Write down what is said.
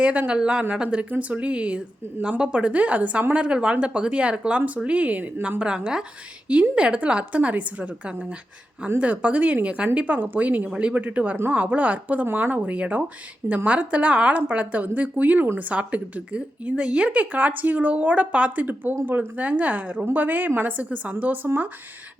சேதங்கள்லாம் நடந்திருக்குன்னு சொல்லி நம்பப்படுது. அது சமணர்கள் வாழ்ந்த பகுதியாக இருக்கலாம்னு சொல்லி நம்புகிறாங்க. இந்த இடத்துல அர்த்தநாரீஸ்வரர் இருக்காங்கங்க. அந்த பகுதியை நீங்கள் கண்டிப்பாக அங்கே போய் நீங்கள் வழிபட்டுட்டு வரணும். அவ்வளோ அற்புதமான ஒரு இடம். இந்த மரத்தில் ஆலம்பழத்தை வந்து குயில் ஒன்று சாப்பிட்டுக்கிட்டு இருக்குது. இந்த இயற்கை காட்சிகளோடு பார்த்துட்டு போகும்பொழுது தாங்க ரொம்பவே மனசுக்கு சந்தோஷமாக.